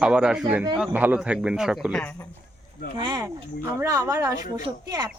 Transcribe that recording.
আবার আসবেন, ভালো থাকবেন সকলে। হ্যাঁ, আমরা আবার আসবো। সত্যি।